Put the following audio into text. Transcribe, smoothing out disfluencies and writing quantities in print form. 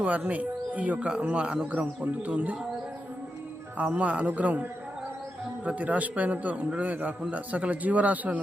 వారిని ఈ యొక్క అమ్మ అనుగ్రహం పొందుతుంది. ఆ అమ్మ అనుగ్రహం ప్రతి రాశి పైనతో ఉండడమే కాకుండా సకల జీవరాశులను.